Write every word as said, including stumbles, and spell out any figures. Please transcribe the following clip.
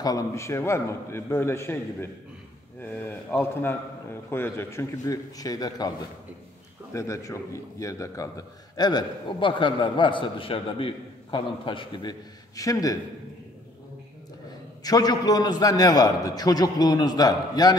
Kalın bir şey var mı? Böyle şey gibi e, altına koyacak. Çünkü bir şeyde kaldı. Dede çok yerde kaldı. Evet, o bakarlar varsa dışarıda bir kalın taş gibi. Şimdi çocukluğunuzda ne vardı? Çocukluğunuzda yani.